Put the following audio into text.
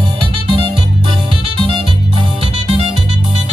(no speech)